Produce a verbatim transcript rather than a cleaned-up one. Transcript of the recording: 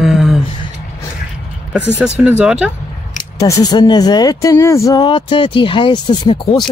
Was ist das für eine Sorte? Das ist eine seltene Sorte, die heißt, das ist eine große.